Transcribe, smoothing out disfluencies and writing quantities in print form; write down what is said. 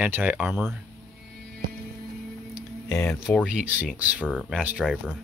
Anti-armor and 4 heat sinks for Massdriver.